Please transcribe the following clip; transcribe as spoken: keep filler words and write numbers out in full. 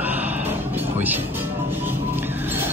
美味しい。